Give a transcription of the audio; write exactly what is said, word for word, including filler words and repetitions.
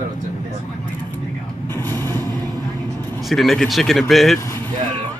See the naked chicken in bed? Yeah, dude.